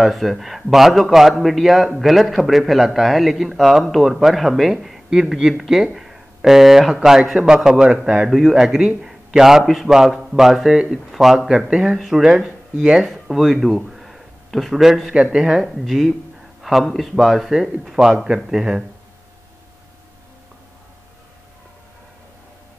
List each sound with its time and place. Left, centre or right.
0.0 s a man's voice: centre
15.3 s speech: centre
15.7 s a man's voice: centre